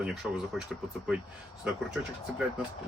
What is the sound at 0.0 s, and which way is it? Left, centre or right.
Mechanisms, centre.